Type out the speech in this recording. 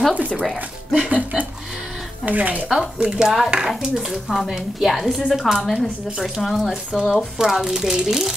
I hope it's a rare. All right. Oh, we got, I think this is a common. Yeah, this is a common. This is the first one on the list, the little froggy baby.